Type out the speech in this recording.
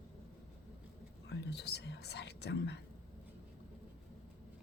올려주세요. 살짝만.